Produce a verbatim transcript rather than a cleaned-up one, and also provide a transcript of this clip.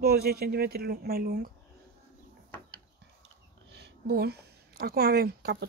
douăzeci de centimetri mai lung. Bun. Acum avem capătul.